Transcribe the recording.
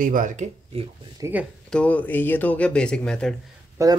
बार के इक्वल, ठीक है। तो ये तो हो गया बेसिक मेथड। पर हम